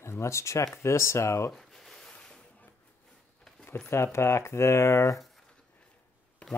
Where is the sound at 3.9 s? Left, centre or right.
Left.